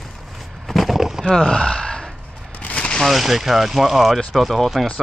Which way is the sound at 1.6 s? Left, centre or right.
Left.